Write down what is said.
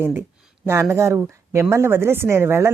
నాన్నగారు, మిమ్మల్ని వదిలేసి నేను వెళ్ళ.